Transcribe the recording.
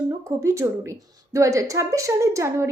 খুবই জরুরি। 2026 সালের জানুয়ারি।